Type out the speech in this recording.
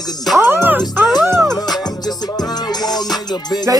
Down while we standing them up. I'm just a third wall nigga, big.